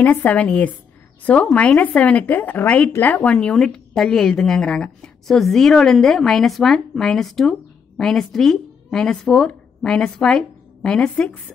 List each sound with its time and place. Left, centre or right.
0.0 s a woman's voice: left